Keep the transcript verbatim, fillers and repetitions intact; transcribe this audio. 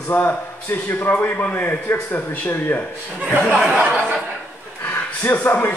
За все хитровыебанные тексты отвечаю я. Все самые